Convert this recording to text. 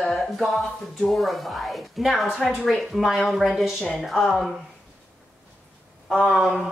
Goth Dora vibe. Now, time to rate my own rendition.